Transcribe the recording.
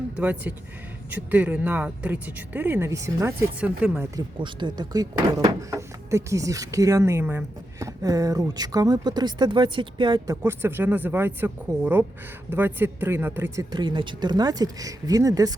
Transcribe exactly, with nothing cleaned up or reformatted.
двадцять чотири на тридцять чотири і на вісімнадцять сантиметрів коштує такий короб. Такі зі шкіряними е, ручками по триста двадцять п'ять. Також це вже називається короб. двадцять три на тридцять три на чотирнадцять. Він іде з